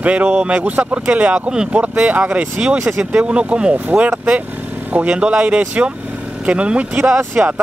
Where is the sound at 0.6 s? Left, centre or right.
Right.